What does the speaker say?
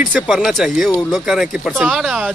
से पढ़ना चाहिए, वो लोग कह रहे हैं कि परसेंट।